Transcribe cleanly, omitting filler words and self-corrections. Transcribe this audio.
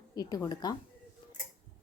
ഇട്ട് കൊടുക്കാം.